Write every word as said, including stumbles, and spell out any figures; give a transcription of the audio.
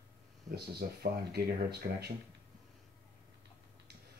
This is a five gigahertz connection.